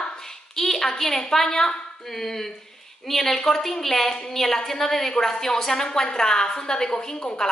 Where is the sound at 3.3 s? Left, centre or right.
Centre.